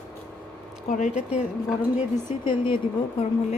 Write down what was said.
কড়াইটা তেল গরম দিয়ে দিচ্ছি, তেল দিয়ে দিব গরম হলে।